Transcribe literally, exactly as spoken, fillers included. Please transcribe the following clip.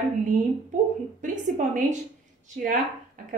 Limpo e principalmente tirar aquela